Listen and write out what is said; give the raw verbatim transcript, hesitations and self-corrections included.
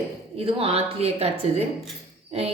இதுவும் ஆற்றுலேயே காய்ச்சது.